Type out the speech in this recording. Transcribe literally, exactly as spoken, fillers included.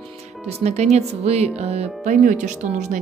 То есть, наконец, вы поймете, что нужно.